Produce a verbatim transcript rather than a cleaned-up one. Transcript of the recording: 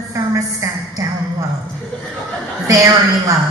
Thermostat down low. Very low.